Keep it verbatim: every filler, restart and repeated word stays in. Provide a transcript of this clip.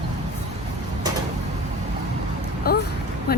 โอ้